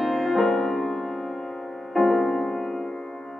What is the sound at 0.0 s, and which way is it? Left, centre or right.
Music, centre.